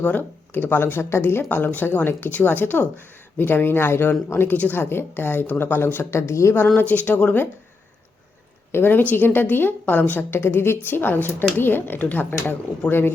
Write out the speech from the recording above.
পারো, কিন্তু পালং শাকটা দিলে পালং শাকে অনেক কিছু আছে তো, ভিটামিন, আয়রন অনেক কিছু থাকে, তাই তোমরা পালং শাকটা দিয়ে বানানোর চেষ্টা করবে। এবার আমি চিকেনটা দিয়ে পালং শাকটাকে দিয়ে দিচ্ছি। পালং শাকটা দিয়ে একটু ঢাকনাটা উপরে আমি।